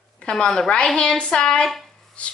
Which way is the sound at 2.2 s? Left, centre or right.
Left.